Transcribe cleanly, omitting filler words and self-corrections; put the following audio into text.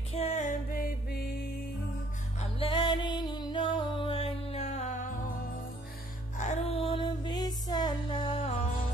Can, baby. I'm letting you know right now. I don't wanna be sad now.